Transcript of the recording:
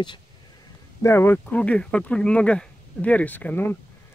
Да, в округе много вереска, но он